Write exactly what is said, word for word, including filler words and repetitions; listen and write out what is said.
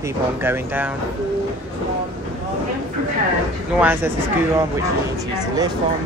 Keep on going down. Your ancestors grew on, which you need to live from.